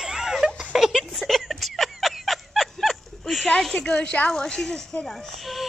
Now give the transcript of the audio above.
Hates it. We tried to go shower. She just hit us.